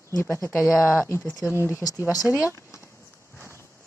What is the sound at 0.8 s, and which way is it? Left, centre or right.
Speech, centre.